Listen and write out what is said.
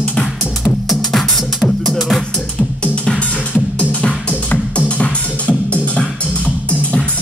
Tutte rosse.